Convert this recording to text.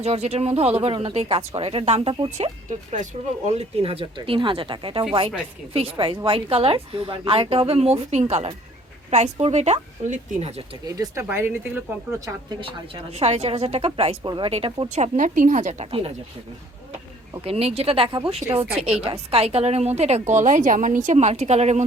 জর্জেটের মধ্যে all over ওনাতেই কাজ করা। এটার দামটা পড়ছে? এটা প্রাইস পড়বে অনলি 3000 টাকা। 3000 টাকা। এটা white fixed price, white colour. আর একটা হবে mauve pink colour. Price পড়বে এটা? অনলি 3000 টাকা। এই ড্রেসটা বাইরে নিতে গেলে কম করে 4 থেকে 4500। 4500 টাকা প্রাইস পড়বে, বাট এটা পড়ছে আপনার 3000 টাকা। 3000 টাকা। ওকে, নেক্সট যেটা দেখাবো সেটা হচ্ছে এইটা স্কাই কালারের মধ্যে। এটা গলায়, জামার নিচে মাল্টি কালারের মধ্যে।